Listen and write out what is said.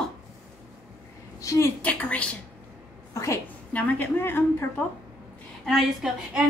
She needs decoration. Okay, now I'm gonna get my purple, and I just go, and